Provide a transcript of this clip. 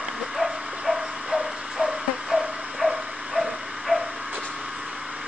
(no speech)